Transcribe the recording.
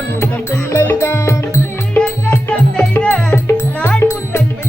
உந்தன் பிள்ளைதான். நான் உந்தன்.